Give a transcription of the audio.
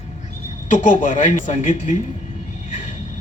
तुकोबारायांनी सांगितली.